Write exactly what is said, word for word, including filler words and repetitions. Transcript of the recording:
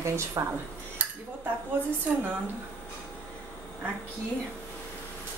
Que a gente fala. E vou tá posicionando aqui.